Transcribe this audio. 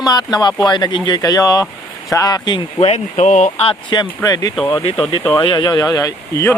Nawa po ay nag-enjoy kayo sa aking kwento at siyempre dito, dito, dito, ay, ay, ay, ay, ay, yun.